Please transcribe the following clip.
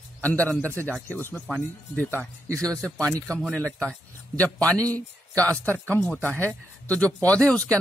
अंदर अंदर से जाके उसमें पानी देता है। इसी वजह से पानी कम होने लगता है। जब पानी का स्तर कम होता है तो जो पौधे उसके